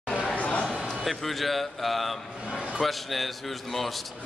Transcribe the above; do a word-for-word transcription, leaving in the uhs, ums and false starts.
Hey Pooja, um, question is, who's the most